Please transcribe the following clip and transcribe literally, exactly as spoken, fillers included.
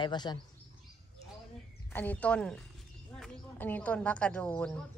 ว่าซั่น อันนี้ต้น อันนี้ต้นผักกระโดน